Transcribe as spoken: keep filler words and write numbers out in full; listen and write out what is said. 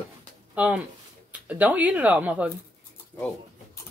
Um, don't eat it all, motherfucker. Oh.